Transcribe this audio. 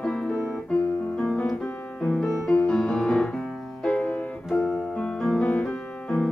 (no speech)